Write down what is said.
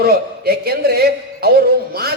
ಯಾಕೆಂದ್ರೆ ಅವರು.